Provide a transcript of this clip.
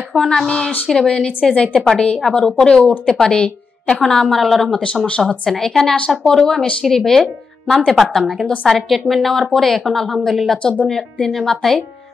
এখন আমি সিঁড়ি বেয়ে নিচে যাইতে পারি, আবার উপরেও উঠতে পারি। এখন আমার আল্লাহর রহমতে সমস্যা হচ্ছে না। এখানে আসার পরেও আমি সিঁড়ি বেয়ে নামতে পারতাম না, কিন্তু স্যারের ট্রিটমেন্ট নেওয়ার পরে এখন আলহামদুলিল্লাহ 14 দিনের মাথায়।